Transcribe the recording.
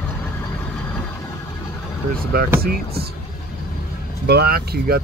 There's the back seats. Black, you got